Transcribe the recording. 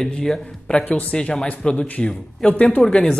Dia para que eu seja mais produtivo. Eu tento organizar